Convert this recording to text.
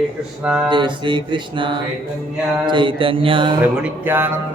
Krishna Jai Srikrishna Chaitanya Chaitanya Prabhu Nityananda.